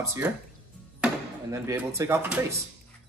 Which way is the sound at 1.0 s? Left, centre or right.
Centre.